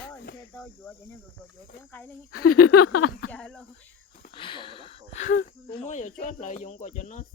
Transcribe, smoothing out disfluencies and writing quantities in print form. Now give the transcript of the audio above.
Kuv muab yuav tshuaj hlawv yoov kom cov no.